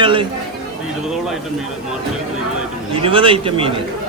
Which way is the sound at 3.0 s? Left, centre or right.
Centre.